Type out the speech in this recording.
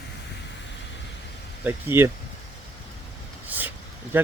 Такі. Як